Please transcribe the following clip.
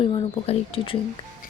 পরিমাণ উপকারী একটি ড্রিঙ্ক।